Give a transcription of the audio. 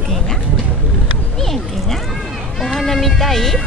お花見たい？